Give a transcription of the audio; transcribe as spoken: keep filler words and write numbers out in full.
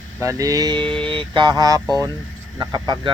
Bali kahapon nakapag